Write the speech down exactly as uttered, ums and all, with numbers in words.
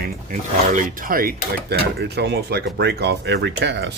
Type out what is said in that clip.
Entirely tight like that. It's almost like a break off every cast.